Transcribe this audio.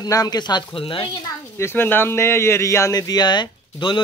नाम के साथ खोलना है, इसमें नाम नहीं है, ये रिया ने दिया है। दोनों।